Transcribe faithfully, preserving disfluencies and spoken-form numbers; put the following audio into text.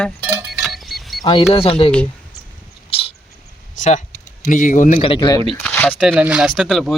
ஆ இல்லை சண்டேக்கு சார் இன்னைக்கு ஒன்றும் கிடைக்கல. ஃபஸ்ட்டு நான் நஷ்டத்தில் போகுது.